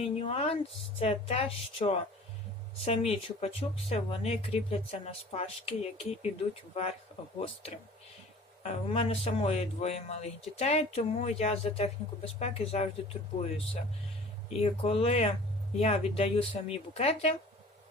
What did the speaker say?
Нюанс — це те, що самі чупа-чупси, вони кріпляться на шпажки, які йдуть вверх гострим. У мене самої двоє малих дітей, тому я за техніку безпеки завжди турбуюся. І коли я віддаю самі букети,